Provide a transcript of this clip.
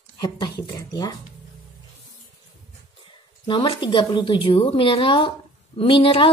Heptahidrat ya. Nomor 37, mineral